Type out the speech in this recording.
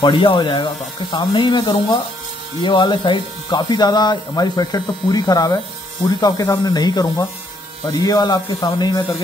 बढ़िया हो जाएगा। तो आपके सामने ही मैं करूँगा। ये वाले साइड काफ़ी ज़्यादा हमारी स्वेटशर्ट तो पूरी ख़राब है, पूरी तो आपके सामने नहीं करूँगा, पर ये वाला आपके सामने ही मैं करके।